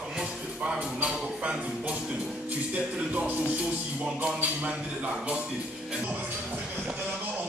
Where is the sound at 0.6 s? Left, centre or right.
Right.